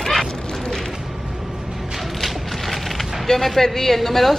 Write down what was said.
Yo me pedí el número